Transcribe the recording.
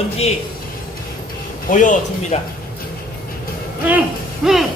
뭔지 보여줍니다.